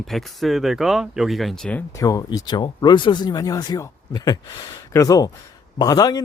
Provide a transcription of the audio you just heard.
100세대가 여기가 이제 되어 있죠. 롤스로스님 안녕하세요. 네. 그래서 마당이.